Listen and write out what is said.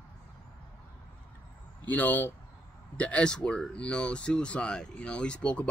You know, the S word, you know, suicide. You know, he spoke about.